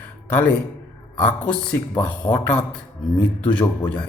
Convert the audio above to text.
তাহলে আকস্মিক বা হঠাৎ মৃত্যুযোগ বোঝায়।